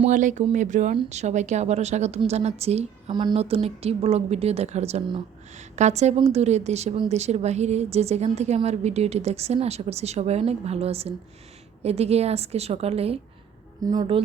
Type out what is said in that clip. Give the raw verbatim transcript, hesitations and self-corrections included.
আলাইকুম এভরিওয়ান, সবাইকে আবারও স্বাগতম জানাচ্ছি আমার নতুন একটি ব্লগ ভিডিও দেখার জন্য। কাছে এবং দূরে, দেশ এবং দেশের বাহিরে যে যেখান থেকে আমার ভিডিওটি দেখছেন, আশা করছি সবাই অনেক ভালো আছেন। এদিকে আজকে সকালে নুডলস।